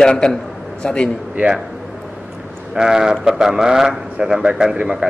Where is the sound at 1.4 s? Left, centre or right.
Right.